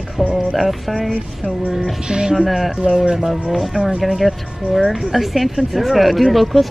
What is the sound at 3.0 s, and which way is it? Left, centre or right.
Speech, centre.